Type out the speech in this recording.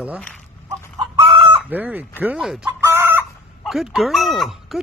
Very good. Good girl. Good.